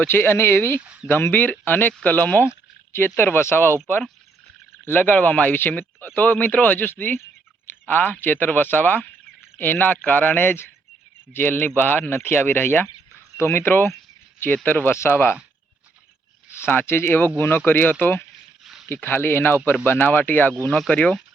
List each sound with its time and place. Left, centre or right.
0.1 s speech: left
2.9 s speech: left
4.9 s speech: left
14.9 s speech: left
16.6 s speech: left
18.6 s a sound: centre
19.0 s speech: left
20.5 s speech: centre